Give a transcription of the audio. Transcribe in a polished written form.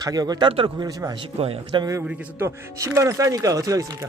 가격을 따로따로 구매해 보시면 아실 거예요. 그 다음에 우리께서 또 10만원 싸니까 어떻게 하겠습니까?